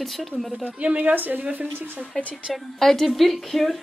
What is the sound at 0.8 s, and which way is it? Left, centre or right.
Speech, right.